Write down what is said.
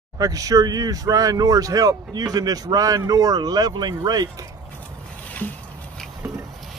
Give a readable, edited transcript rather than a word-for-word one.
I could sure use Ryan Knorr's help using this Ryan Knorr leveling rake.